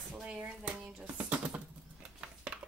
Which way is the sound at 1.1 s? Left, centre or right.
Right.